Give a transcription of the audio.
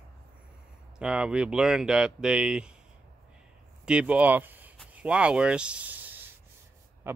We've learned that they give off flowers.